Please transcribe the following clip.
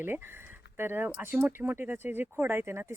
तर अशी मोठी मोठी त्याची जी खोड आहे ना ती.